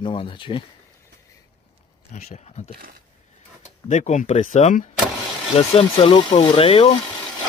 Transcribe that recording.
Numai de ce? Așa, atât. Decompresăm, lăsăm să lupă uleiul.